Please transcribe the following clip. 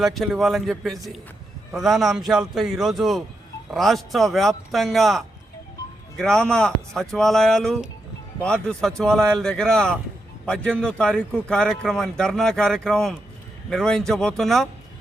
లక్షలు ఇవ్వాలని చెప్పేసి ప్రధాన అంశాలతో ఈరోజు రాష్ట్ర వ్యాప్తంగా గ్రామ సచివాలయాలు, వార్డు సచివాలయాల దగ్గర 18వ తారీఖు కార్యక్రమాన్ని, ధర్నా కార్యక్రమం నిర్వహించబోతున్నాం.